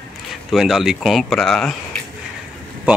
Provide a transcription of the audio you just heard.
Tô indo ali comprar pão.